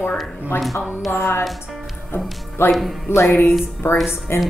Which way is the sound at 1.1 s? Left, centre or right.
Left.